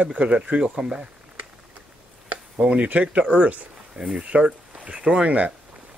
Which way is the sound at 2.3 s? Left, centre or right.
Right.